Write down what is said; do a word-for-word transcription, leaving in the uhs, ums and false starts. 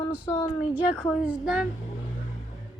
Konusu olmayacak, o yüzden.